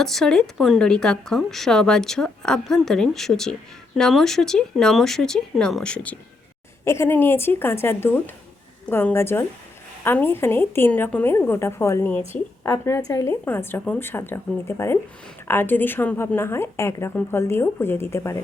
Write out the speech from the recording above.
তৎসরেত পুণ্ডরীকাক্ষং সবাহ্য আভ্যন্তরীণ সূচি নমঃসূচি নমঃসূচি নমঃসূচি। এখানে নিয়েছি কাঁচা দুধ, গঙ্গা জল। আমি এখানে 3 রকমের গোটা ফল নিয়েছি। আপনারা চাইলে 5 রকম 7 রকম নিতে পারেন, আর যদি সম্ভব না হয় এক রকম ফল দিয়েও পুজো দিতে পারেন।